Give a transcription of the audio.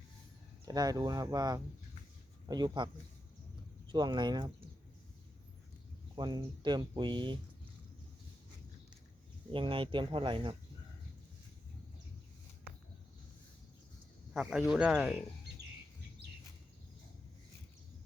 จะได้รู้นะครับว่า อายุผัก ช่วงไหนนะครับ ควรเติมปุ๋ย ยังไงเติมเท่าไหร่นะครับ ผักอายุได้